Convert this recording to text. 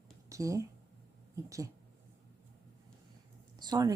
2 2. Sonra.